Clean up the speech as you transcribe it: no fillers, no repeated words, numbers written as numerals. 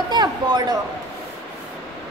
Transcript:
हैं बॉर्डर।